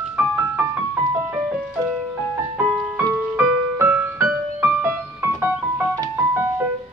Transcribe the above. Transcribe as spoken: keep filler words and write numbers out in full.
(no speech)